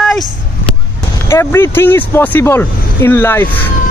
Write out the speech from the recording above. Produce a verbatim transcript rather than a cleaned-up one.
Everything is possible in life.